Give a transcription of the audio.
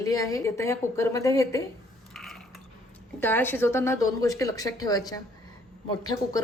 आहे. आता ह्या कुकरमध्ये घेते. डाळ शिजवताना दोन गोष्टी लक्षात ठेवायच्या. मोठ्या कुकर.